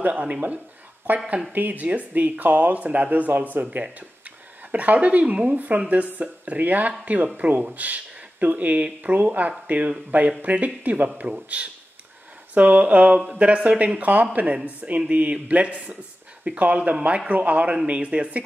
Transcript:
The animal, quite contagious, the calls and others also get. But how do we move from this reactive approach to a proactive by a predictive approach? So there are certain components in the blood, we call the microRNAs. There are six.